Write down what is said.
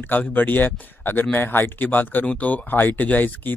काफ़ी बड़ी है। अगर मैं हाइट की बात करूं तो हाइट जो है इसकी।